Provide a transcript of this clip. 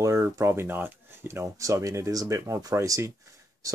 Probably not, you know. So I mean, it is a bit more pricey. So.